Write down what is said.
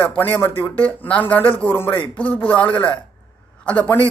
பணியமர்த்தி விட்டு 4 ஆண்டுகளுக்கு ஒரு முறை புது புது ஆள்களை அந்த பணி.